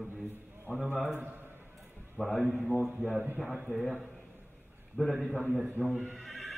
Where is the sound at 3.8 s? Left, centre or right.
Centre.